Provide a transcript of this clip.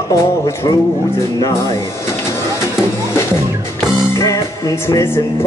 All through the night. Captain Smith and